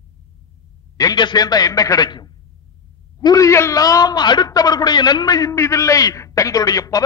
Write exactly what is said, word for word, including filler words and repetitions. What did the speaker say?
எங்க சேர்ந்தா என்ன கிடைக்கும்? குறியெல்லாம் அடுத்தவர்களுடைய நன்மையின் மீதில்லை, தங்களுடைய.